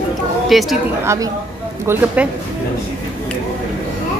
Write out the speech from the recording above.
Tasty थी। अभी गोलगप्पे।